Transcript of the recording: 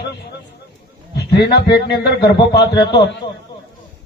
સ્ત્રીના પેટની અંદર ગર્ભપાત રહેતો.